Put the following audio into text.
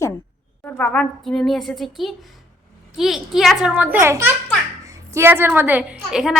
তোর বাবা কিনে নিয়ে এসেছে। কি কি কি আছে ওর মধ্যে? কি আছে ওর মধ্যে? এখানে।